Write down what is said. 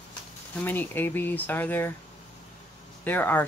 How many ABs are there? There are